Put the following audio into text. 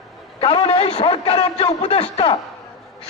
কারণ এই সরকারের যে উপদেষ্টা।